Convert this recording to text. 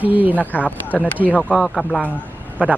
ที่นะครับ เจ้าหน้าที่เขาก็กำลังประดับ